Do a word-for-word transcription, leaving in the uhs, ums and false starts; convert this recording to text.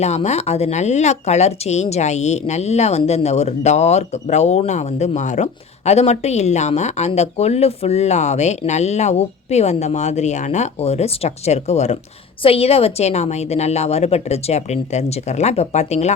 இல்லாமல் அது நல்லா கலர் சேஞ்ச் ஆகி நல்லா வந்து அந்த ஒரு டார்க் ப்ரௌனாக வந்து மாறும். அது மட்டும் இல்லாமல் அந்த கொள்ளு ஃபுல்லாகவே நல்லா உப்பி வந்த மாதிரியான ஒரு ஸ்ட்ரக்சருக்கு வரும். ஸோ இதை வச்சே நாம் இது நல்லா வறுபட்டுருச்சு அப்படின்னு தெரிஞ்சுக்கிறலாம். இப்போ பார்த்தீங்களா?